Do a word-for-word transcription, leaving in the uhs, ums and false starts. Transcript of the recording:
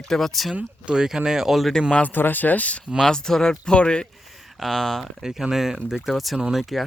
দেখতে পাচ্ছেন তো এখানে অলরেডি মাছ ধরা শেষ। মাছ ধরার পরে আহ, এখানে দেখতে পাচ্ছেন অনেকে।